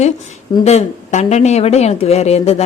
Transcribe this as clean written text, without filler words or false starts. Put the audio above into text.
இந்த தண்டனையை விட எனக்கு வேற எந்த